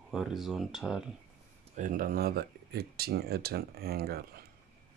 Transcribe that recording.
horizontal and another acting at an angle.